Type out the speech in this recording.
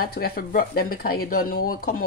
We have to broke them because you don't know what come.